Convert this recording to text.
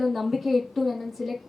ನಂಬಿಕೆ ಇಟ್ಟು ನನ್ನನ್ನು ಸೆಲೆಕ್ಟ್.